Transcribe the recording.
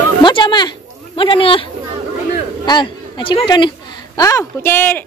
Muab tso mas, muab rau nws. Tsis muab rau nws. Kuv ces.